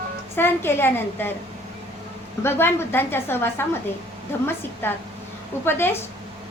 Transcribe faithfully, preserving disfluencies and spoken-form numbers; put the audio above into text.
सहन केल्यानंतर भगवान बुद्धांच्या सहवासामध्ये धम्म शिकतात, उपदेश.